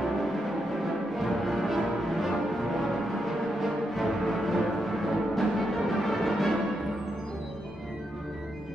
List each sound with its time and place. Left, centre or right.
1.1 s music: centre